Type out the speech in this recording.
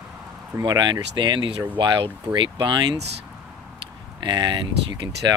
From what I understand, these are wild grapevines, and you can tell.